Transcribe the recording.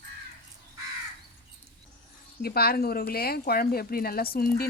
இங்கே பாருங்கள் உறவுகளே, குழம்பு எப்படி நல்லா சுண்டி.